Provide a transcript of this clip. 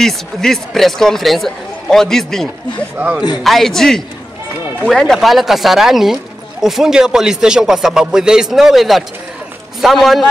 This press conference or this thing. IG, uende pale Kasarani ufunge hiyo police station kwa sababu there is no way that someone.